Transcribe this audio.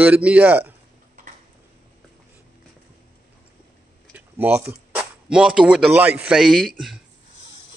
Me out. Martha. Martha with the light fade.